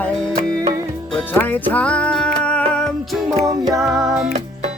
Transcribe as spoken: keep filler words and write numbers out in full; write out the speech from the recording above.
เปิดใจถามถึงมองยาม